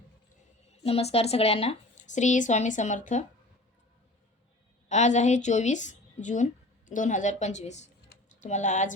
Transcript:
नमस्कार सगळ्यांना, श्री स्वामी समर्थ. आज आहे 24 जून 2025. तुम्हाला आज.